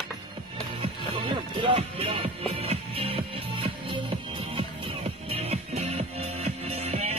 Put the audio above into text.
Get on, get on.